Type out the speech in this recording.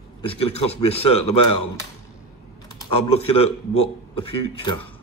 It's going to cost me a certain amount. I'm looking at what the future.